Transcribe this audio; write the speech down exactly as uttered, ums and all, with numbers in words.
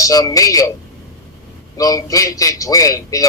uh, mayor noong twenty twelve.